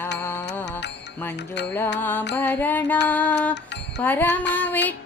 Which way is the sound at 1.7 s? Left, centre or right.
Centre.